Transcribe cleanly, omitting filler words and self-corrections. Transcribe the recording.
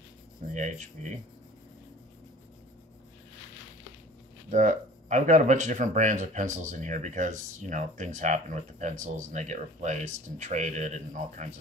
The HB. I've got a bunch of different brands of pencils in here because, you know, things happen with the pencils and they get replaced and traded and all kinds of